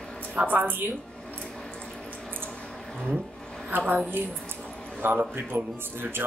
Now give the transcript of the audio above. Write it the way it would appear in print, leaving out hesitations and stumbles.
How about you? Hmm? How about you? A lot of people lose their job.